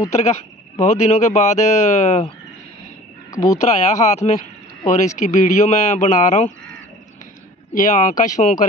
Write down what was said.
कबूतर का बहुत दिनों के बाद कबूतर आया हाथ में और इसकी वीडियो मैं बना रहा हूँ। ये आँख का शौक।